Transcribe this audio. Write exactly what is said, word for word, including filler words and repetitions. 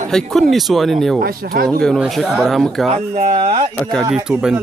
Hay kunni suwani ne wo to ngai no Sheikh Barham ka aka gi to.